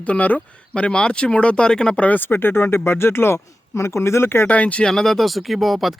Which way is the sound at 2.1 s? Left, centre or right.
Left.